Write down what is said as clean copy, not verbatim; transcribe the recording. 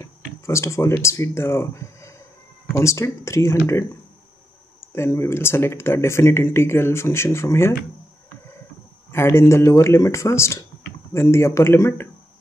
First of all, let's feed the constant 300. Then we will select the definite integral function from here. Add in the lower limit first, then the upper limit.